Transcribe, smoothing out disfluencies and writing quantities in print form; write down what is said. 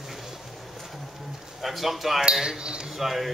And sometimes I